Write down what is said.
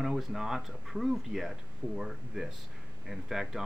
is not approved yet for this. In fact,